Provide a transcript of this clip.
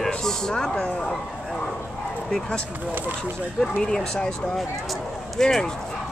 She's not a big husky girl, but she's a good medium-sized dog. Very.